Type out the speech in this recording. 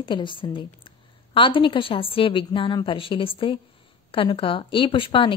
తెలుస్తుంది. ఆధునిక శాస్త్రీయ విజ్ఞానం పరిశీలిస్తే కనుక ఈ పుష్పానికి.